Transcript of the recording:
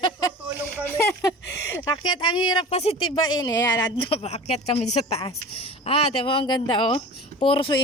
Tutulong kami. Akyat, ang hirap kasi tibain eh. Ayan, akyat kami sa taas. Ah, diba ang ganda oh. Puro.